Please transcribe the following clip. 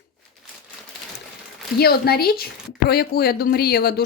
Є одна річ, про яку я мріяла дуже.